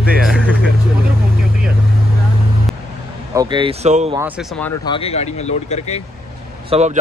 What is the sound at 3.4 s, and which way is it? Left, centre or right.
Speech, centre.